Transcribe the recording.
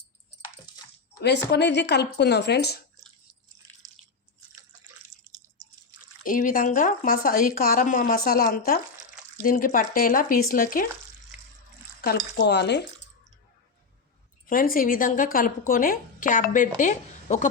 వేసుకొని ఇది కలుపుకుందాం ఫ్రెండ్స్. ఈ విధంగా ఈ కారం మసాలా అంతా దీనికి పట్టేలా పీసులకి కలుపుకోవాలి ఫ్రెండ్స్. ఈ విధంగా కలుపుకొని క్యాప్ పెట్టి ఒక